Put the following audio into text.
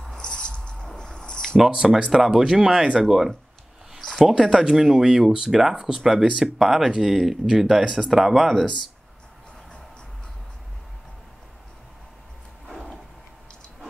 Nossa, mas travou demais agora. Vamos tentar diminuir os gráficos para ver se para de dar essas travadas.